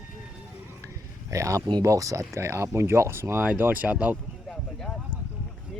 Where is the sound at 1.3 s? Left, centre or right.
Right.